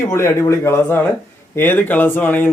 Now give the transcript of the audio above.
അടിപൊളി അടിപൊളി കളേഴ്സാണ്. ഏത് കളേഴ്സ് വേണമെങ്കിൽ.